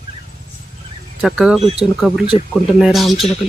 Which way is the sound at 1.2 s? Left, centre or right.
Centre.